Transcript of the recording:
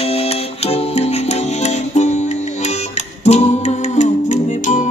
Puma, pume.